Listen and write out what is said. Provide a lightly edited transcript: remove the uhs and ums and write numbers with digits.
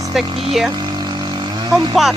Такі є компактні.